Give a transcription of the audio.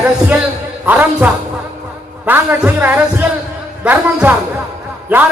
அரசியல் அறம் சார்ந்து, நாங்கள் செய்கிற அரசியல் தர்மம் சார்ந்து. யார்?